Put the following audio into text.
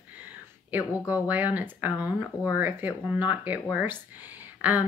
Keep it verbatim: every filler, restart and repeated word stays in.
it will go away on its own or if it will not get worse. Um,